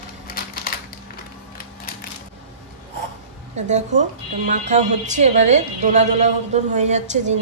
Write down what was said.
দেখো মাখা হচ্ছে, এবারে দোলা দোলা মতন হয়ে যাচ্ছে।